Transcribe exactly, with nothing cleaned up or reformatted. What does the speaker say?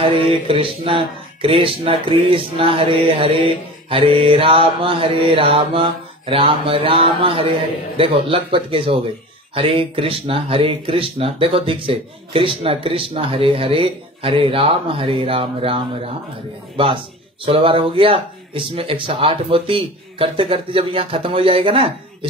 हरे कृष्ण कृष्ण कृष्ण हरे हरे, हरे राम हरे राम राम राम हरे हरे। देखो लखपत कैसे हो गए। हरे कृष्ण हरे कृष्ण, देखो ठीक से, कृष्ण कृष्ण हरे हरे, हरे राम हरे राम राम राम हरे हरे। बस सोलह बार हो गया। इसमें एक सौ आठ मोती करते करते जब यहाँ खत्म हो जाएगा ना।